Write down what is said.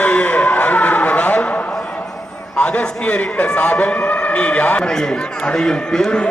ஆழ்ந்திருந்ததால் அகஸ்தியரிட்ட சாபம் நீ யாரையை அடையும் பேரும்.